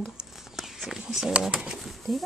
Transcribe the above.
Let's see, is there David?